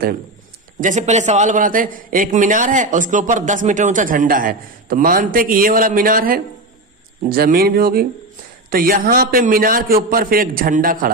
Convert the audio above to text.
हैं। जैसे पहले सवाल बनाते हैं, एक मीनार है उसके ऊपर 10 मीटर ऊंचा झंडा है, तो मानते हैं कि ये वाला मीनार है, जमीन भी होगी, तो यहां पे मीनार के ऊपर फिर एक झंडा खड़ा।